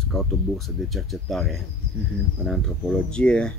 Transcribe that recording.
Caut o bursă de cercetare în antropologie.